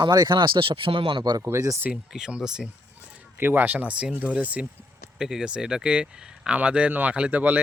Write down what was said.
আমার এখানে আসলে সবসময় মনে পড়ে খুব, এই যে সিম, কি সুন্দর সিম, কেউ আসে না, সিম ধরে সিম পেকে গেছে। এটাকে আমাদের নোয়াখালীতে বলে।